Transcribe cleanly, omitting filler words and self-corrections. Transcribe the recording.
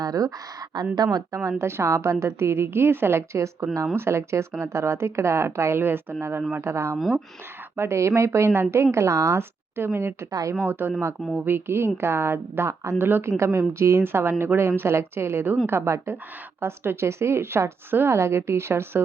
అంతా మొత్తం అంతా షాప్ అంతా తిరిగి సెలెక్ట్ చేసుకున్నాము. సెలెక్ట్ చేసుకున్న తర్వాత ఇక్కడ ట్రయల్ వేస్తున్నారు అనమాట రాము. బట్ ఏమైపోయిందంటే ఇంకా last minute time అవుతుంది మాకు మూవీకి. ఇంకా అందులోకి ఇంకా మేము జీన్స్ అవన్నీ కూడా ఏం సెలెక్ట్ చేయలేదు ఇంకా. బట్ ఫస్ట్ వచ్చేసి షర్ట్స్ అలాగే టీ షర్ట్స్.